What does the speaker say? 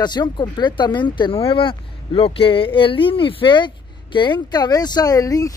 Completamente nueva, lo que el INIFEC, que encabeza el